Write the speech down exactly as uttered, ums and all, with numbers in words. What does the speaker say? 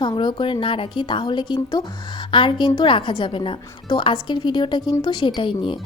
সংগ্রহ করে না রাখি তাহলে কিন্তু আর কিন্তু রাখা যাবে না। তো আজকের ভিডিওটা কিন্তু সেটাই নিয়ে।